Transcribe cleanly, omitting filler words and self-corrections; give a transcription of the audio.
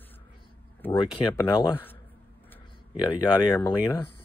Roy Campanella. You got a Yadier Molina.